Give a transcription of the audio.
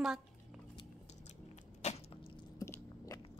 막.